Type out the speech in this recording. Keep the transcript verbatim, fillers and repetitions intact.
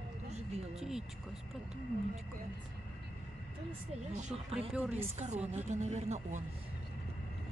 Тоже белая. Птичка с потомничкой. Тут приперлись. Без короны, это, наверное, он.